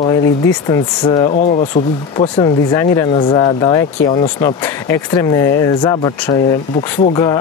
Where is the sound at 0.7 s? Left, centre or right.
Centre.